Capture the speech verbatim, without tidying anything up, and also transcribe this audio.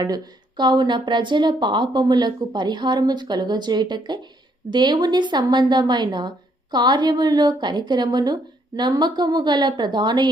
కావున ప్రజల పాపములకు పరిహారము కలుగజేయుటకై దేవుని సంబంధమైన కార్యములలో కనికరమును నమ్మకము గల ప్రధాన.